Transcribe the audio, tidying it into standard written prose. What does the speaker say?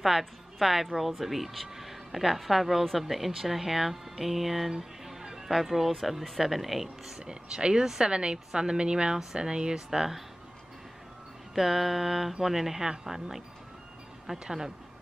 Five rolls of each. I got 5 rolls of the 1.5 inch and 5 rolls of the 7/8 inch. I use a 7/8 on the Minnie Mouse, and I use the 1.5 on like a ton of